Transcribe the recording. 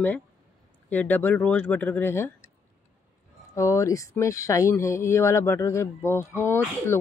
में ये डबल रोज butter grey है और इसमें शाइन है। ये वाला बटर ग्रे बहुत लोगों।